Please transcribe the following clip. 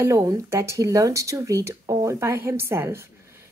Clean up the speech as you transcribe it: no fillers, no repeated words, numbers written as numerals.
Alone that he learned to read all by himself.